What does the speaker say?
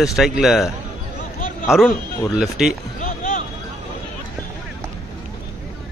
ஸ்ட்ரைக்கில் அருண், ஒரு லெஃப்டி.